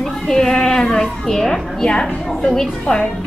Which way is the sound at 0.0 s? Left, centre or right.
Centre.